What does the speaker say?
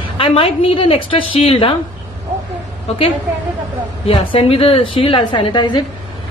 I might need an extra shield, huh? Okay. Okay. I'll send it across. Yeah, send me the shield, I'll sanitize it.